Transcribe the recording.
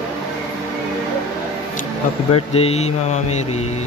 Happy birthday, Mama Mary.